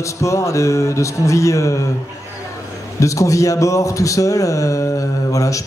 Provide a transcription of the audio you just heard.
Sport, de ce qu'on vit à bord tout seul. Voilà, je